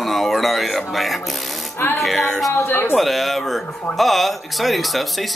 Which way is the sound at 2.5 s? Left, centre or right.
Left.